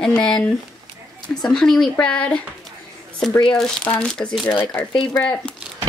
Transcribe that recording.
And then some honey wheat bread, some brioche buns, because these are like our favorite.